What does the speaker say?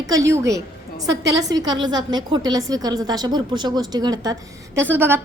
कलियुग आहे, सत्याला स्वीकारलं जात नाही, खोट्याला स्वीकारलं जातं. अशा भरपूरशा गोष्टी घडतात. त्यासोबत बघा.